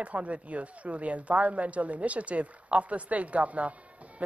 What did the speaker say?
500 youth through the environmental initiative of the state governor.